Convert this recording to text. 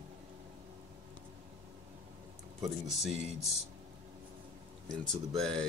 Putting the seeds into the bag.